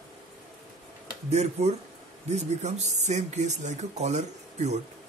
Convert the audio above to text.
Therefore, this becomes same case like a collar pivot.